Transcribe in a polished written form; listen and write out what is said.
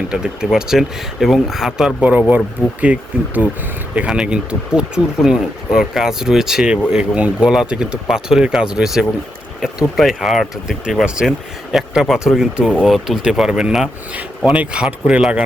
দেখতে পাচ্ছেন এবং হাতার বরাবর বুকে কিন্তু এখানে কিন্তু প্রচুর পরিমাণ কাজ রয়েছে এবং গলাতে কিন্তু পাথরের কাজ রয়েছে এবং এতটাই হার্ড দেখতে পাচ্ছেন, একটা পাথর কিন্তু তুলতে পারবেন না, অনেক হার্ড করে লাগানো।